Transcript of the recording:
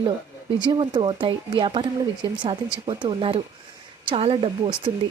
విజయవంతం అవుతాయి. వ్యాపారంలో విజయం సాధించబోతూ ఉన్నారు. చాలా డబ్బు వస్తుంది.